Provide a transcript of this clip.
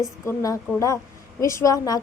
చేసుకున్నా కూడా విశ్వ నాకు.